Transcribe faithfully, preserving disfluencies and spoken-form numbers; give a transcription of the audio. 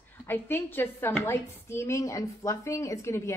I think just some light steaming and fluffing is gonna be